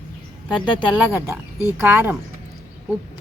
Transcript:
పెద్ద తెల్లగడ్డ, ఈ కారం, ఉప్పు.